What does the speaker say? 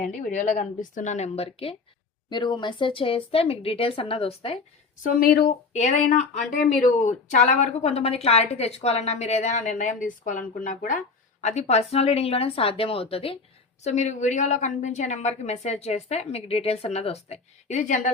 అండి. వీడియోలో కనిపిస్తున్న నెంబర్కి మీరు మెసేజ్ చేస్తే మీకు డీటెయిల్స్ అన్నది వస్తాయి. సో మీరు ఏదైనా అంటే మీరు చాలా వరకు కొంతమంది క్లారిటీ తెచ్చుకోవాలన్నా, మీరు ఏదైనా నిర్ణయం తీసుకోవాలనుకున్నా కూడా అది పర్సనల్ రీడింగ్లోనే సాధ్యం అవుతుంది. సో మీరు వీడియోలో కనిపించే నెంబర్కి మెసేజ్ చేస్తే మీకు డీటెయిల్స్ అన్నది వస్తాయి. ఇది జనరల్.